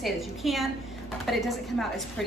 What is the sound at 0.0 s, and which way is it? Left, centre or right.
Speech, centre.